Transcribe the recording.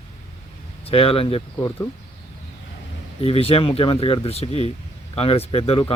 చేయాలని చెప్పి కోరుతూ ఈ విషయం ముఖ్యమంత్రి గారి దృష్టికి కాంగ్రెస్ పెద్దలు.